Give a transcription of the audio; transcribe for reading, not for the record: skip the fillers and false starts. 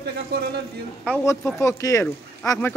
Pegar coronavírus. Ah, o outro fofoqueiro. Ah, como é que